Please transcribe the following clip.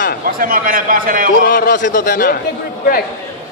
Vasemman käden pääsee. Turhaan rasitat enää. Take the grip, Greg.